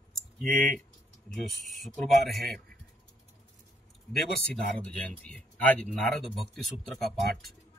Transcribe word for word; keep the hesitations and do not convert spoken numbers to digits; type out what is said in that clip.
ये जो शुक्रवार है, देवर्षि नारद जयंती है। आज नारद भक्ति सूत्र का पाठ।